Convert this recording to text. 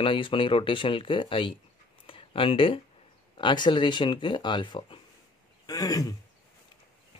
நான் யூஸ் பண்ணிக்கிற ரொட்டேஷனுக்கு ஐ and ஆக்சலரேஷனுக்கு alpha.